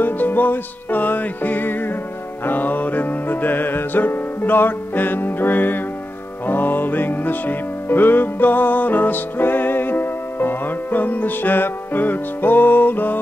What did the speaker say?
Voice I hear out in the desert, dark and drear, calling the sheep who've gone astray, far from the shepherd's fold.